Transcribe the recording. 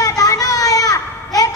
दानव आया।